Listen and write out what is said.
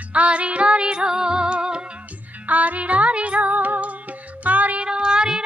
ஆரிராரிரோ ஆரிராரிரோ ஆரிரோ.